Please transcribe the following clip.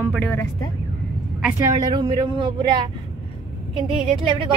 ପଡ଼ିବ ରାସ୍ତା। ଆସିଲା ବେଳେ ରୋମିର ମୁହଁ ପୁରା କେମିତି ହେଇଯାଇଥିଲା। ଏବେ।